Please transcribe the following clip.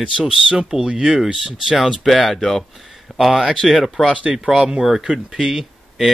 It's so simple to use. It sounds bad, though. I actually had a prostate problem where I couldn't pee.